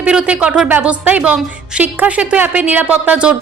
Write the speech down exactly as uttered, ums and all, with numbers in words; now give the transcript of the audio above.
বিরুদ্ধে কঠোর ব্যবস্থা এবং শিক্ষা সেতু অ্যাপের নিরাপত্তা জোরদার।